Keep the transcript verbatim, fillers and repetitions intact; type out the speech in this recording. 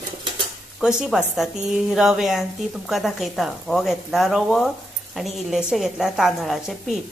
कशी भाजता ती रव्यान ती तुमकां दाखयता. हो घेतला रवो आनी इल्लेशें घेतला तांदळाचें पीठ.